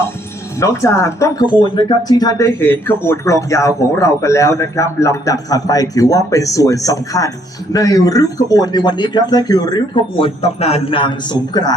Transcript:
นอกจากต้นขบวนนะครับที่ท่านได้เห็นขบวนกลองยาวของเรากันแล้วนะครับลำดับถัดไปถือว่าเป็นส่วนสำคัญ ในริ้วขบวนในวันนี้ครับนั่นคือริ้วขบวนตำนานนางสงกรานต์